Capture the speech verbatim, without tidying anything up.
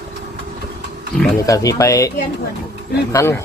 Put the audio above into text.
มันก็สิไป หั่น